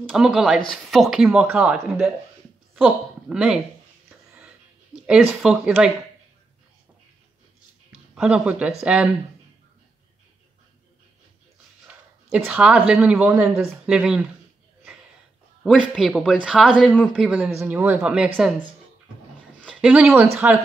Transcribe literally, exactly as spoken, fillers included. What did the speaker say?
I'm not gonna lie, it's fucking rock hard. And the, fuck me. It's fuck, it's like, how do I put this? Um, it's hard living on your own than just living with people, but it's harder living with people than it is on your own, if that makes sense. Living on your own, it's harder.